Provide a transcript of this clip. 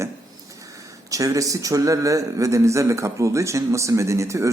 Çevresi çöllerle ve denizlerle kaplı olduğu için Mısır medeniyeti.